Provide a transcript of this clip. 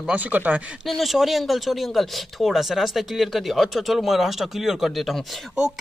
बदमाशी करता है। नहीं नहीं, sorry uncle, sorry uncle, थोड़ा सा रास्ता क्लियर कर दिया। अच्छा चलो मैं रास्ता क्लियर कर देता हूँ। ओके।